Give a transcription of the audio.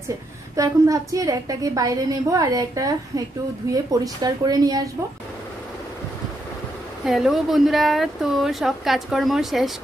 তো এখন ভাবছি র্যাকটাকে বাইরে নেব আর একটা একটু ধুয়ে পরিষ্কার করে নিয়ে আসবো। হ্যালো বন্ধুরা, তো সব কাজকর্ম শেষ।